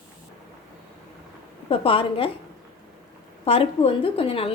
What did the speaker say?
இப்போ பாருங்கள், பருப்பு வந்து கொஞ்சம் நல்லா.